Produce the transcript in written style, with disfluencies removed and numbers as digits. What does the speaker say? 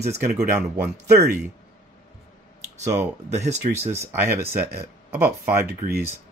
It's going to go down to 130. So the hysteresis, I have it set at about 5 degrees.